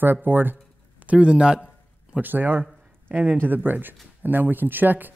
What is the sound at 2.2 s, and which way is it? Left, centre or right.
Speech, right.